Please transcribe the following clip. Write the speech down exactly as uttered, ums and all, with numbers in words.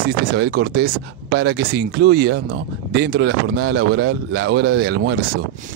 Isabel Cortez para que se incluya, ¿no?, dentro de la jornada laboral la hora de almuerzo.